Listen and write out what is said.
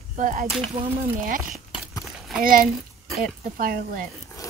But I did one more match, and then the fire lit.